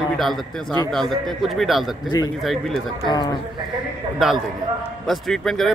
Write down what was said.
भी डाल सकते हैं, साफ डाल सकते हैं, कुछ भी डाल सकते हैं, फंगिसाइड भी ले सकते हैं, इसमें डाल देंगे, बस ट्रीटमेंट करें।